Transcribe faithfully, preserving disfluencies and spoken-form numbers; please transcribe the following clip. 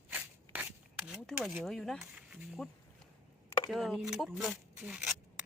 โอ้ถือว่าเยอะอยู่นะ ขุด เจอปุ๊บเลย